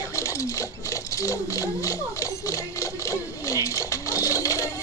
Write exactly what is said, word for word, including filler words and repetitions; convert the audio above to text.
Kenapa aku pakai kecil ni?